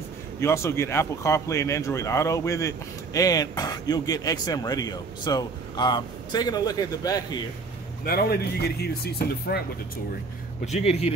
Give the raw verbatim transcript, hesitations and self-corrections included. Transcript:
You also get Apple CarPlay and Android Auto with it, and you'll get X M radio. So um, taking a look at the back here, not only do you get heated seats in the front with the Touring, but you get heated